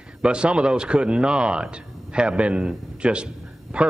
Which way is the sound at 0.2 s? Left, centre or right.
Right.